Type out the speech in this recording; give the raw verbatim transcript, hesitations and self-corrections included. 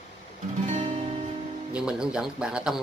Nhưng mình hướng dẫn các bạn ở tông.